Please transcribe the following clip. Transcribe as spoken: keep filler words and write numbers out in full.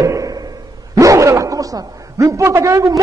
Logra las cosas. No importa que venga un